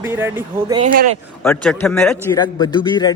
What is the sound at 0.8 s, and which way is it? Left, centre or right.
Speech, right.